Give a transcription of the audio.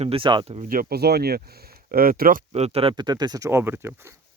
В діапазоні 3-5 тисяч обертів.